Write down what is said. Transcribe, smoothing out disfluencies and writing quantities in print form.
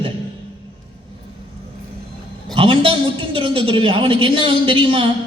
அவன் தான் முற்றும் துறந்த துறவி. அவனுக்கு என்ன ஆகும் தெரியுமா?